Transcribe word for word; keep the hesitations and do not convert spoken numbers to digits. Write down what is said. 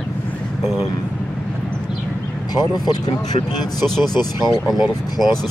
Um, part of what contributes to this is how a lot of classes.